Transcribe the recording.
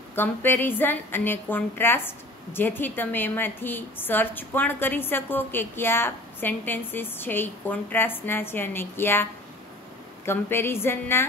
Comparison અને contrast, જેથી તમે એમાંથી સર્ચ પણ કરી શકો કે કયા સેન્ટેન્સીસ છે એ કોન્ટ્રાસ્ટના છે અને કયા કમ્પેરિઝનના.